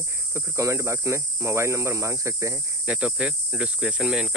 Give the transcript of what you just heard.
तो फिर comment box में मोबाइल नंबर मांग सकते हैं, नहीं तो फिर डिस्क्रिप्शन में इनका।